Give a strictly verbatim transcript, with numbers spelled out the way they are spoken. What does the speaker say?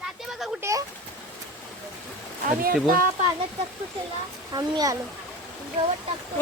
जाते बघा कुठे. आम्ही आदित्य बोल. आता पाण्यात टाकतो त्याला. आम्ही आलो, गवत टाकतो.